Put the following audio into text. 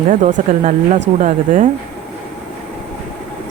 தோசைக்கல் நல்லா சூடாகுது.